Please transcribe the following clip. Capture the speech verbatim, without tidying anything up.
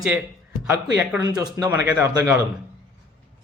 హక్కు ఎక్కడి నుంచి వస్తుందో మనకైతే అర్థం కావడం.